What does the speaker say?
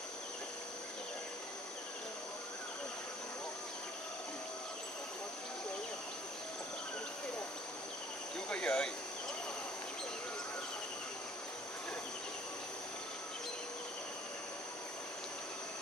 6个月而已。